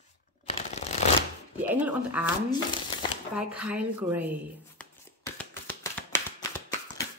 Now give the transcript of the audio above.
Die Engel und Ahnen bei Kyle Gray.